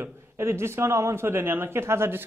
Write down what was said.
यदि discount amount सोध्यो भने हामीलाई के थाहा छ?